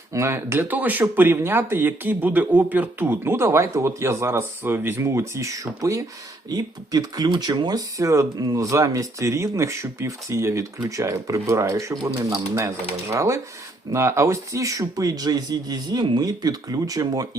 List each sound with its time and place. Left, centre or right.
0.1 s speech: right
6.5 s speech: right
7.9 s speech: right